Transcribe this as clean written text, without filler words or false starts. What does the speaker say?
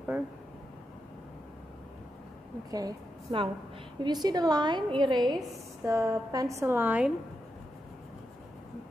Okay, now if you see the line, erase the pencil line.